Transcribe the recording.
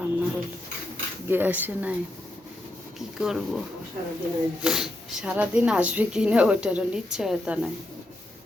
রান্না হলো, গ্যাসে নাই, কি করব? সারাদিন আসবে কি না ওইটারও নিশ্চয়তা নাই।